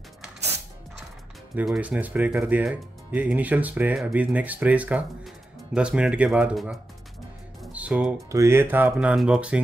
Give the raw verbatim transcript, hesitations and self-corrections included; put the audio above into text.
देखो इसने स्प्रे कर दिया है। ये इनिशियल स्प्रे है, अभी नेक्स्ट स्प्रे इसका दस मिनट के बाद होगा। सो, तो ये था अपना अनबॉक्सिंग।